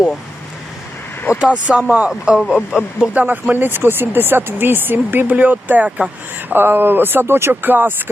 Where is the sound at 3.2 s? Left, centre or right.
Right.